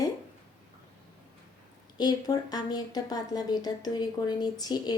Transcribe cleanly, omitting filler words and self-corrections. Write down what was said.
এরপর আমি একটা পাতলা বেটার তৈরি করে নিচ্ছি।